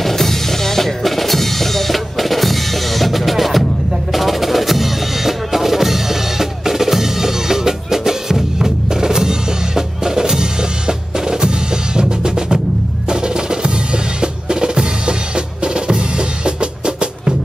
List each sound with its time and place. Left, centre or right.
0.0 s music: centre
4.1 s percussion: centre; by 12.5 s right
13.1 s drum: right